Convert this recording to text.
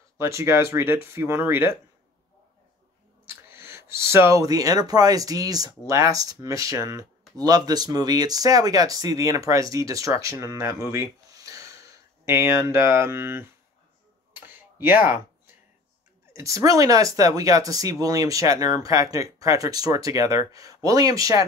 Let you guys read it if you want to read it. So, the Enterprise D's Last Mission. Love this movie. It's sad we got to see the Enterprise D destruction in that movie. And, yeah. It's really nice that we got to see William Shatner and Patrick Stewart together. William Shatner